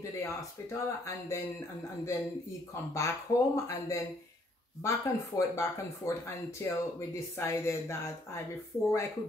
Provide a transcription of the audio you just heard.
To the hospital, and then he come back home, and then back and forth, back and forth, until we decided that before I could